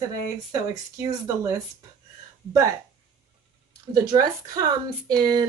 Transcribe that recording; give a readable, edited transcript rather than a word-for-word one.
Today, so excuse the lisp. But the dress comes in